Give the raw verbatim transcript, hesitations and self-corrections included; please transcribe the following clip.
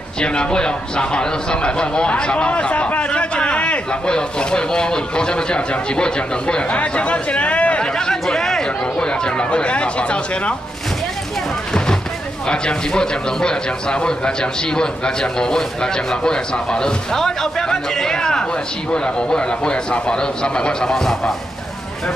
酱六尾哦，三百了，三百块五，三百三百。六尾哦，大尾五尾，讲啥物食？酱一尾，酱两尾啊，酱三尾，酱四尾，酱五尾啊，酱六尾啊，三百。找钱哦。来酱一尾，酱两尾啊，酱三尾，来酱四尾，来酱五尾，来酱六尾啊，三百了。来，我后壁搁一个啊。三尾啊，四尾，来五尾啊，六尾啊，三百了，三百块，三百三百。